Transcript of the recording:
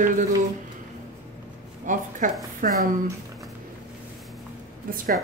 Little offcut from the scrap.